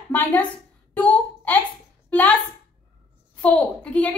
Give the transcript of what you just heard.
-2x plus 4, क्योंकि ये भी।